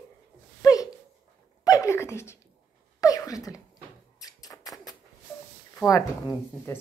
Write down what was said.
Păi, pleacă de aici. Păi, urâtule. Foarte cuminți sunteți.